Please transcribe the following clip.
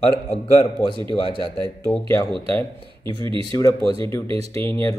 और अगर पॉजिटिव आ जाता है तो क्या होता है? If you received a positive test, stay in your